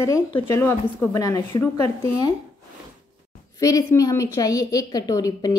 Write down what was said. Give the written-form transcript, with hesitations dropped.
करें। तो चलो अब इसको बनाना शुरू करते हैं। फिर इसमें हमें चाहिए एक कटोरी पनीर।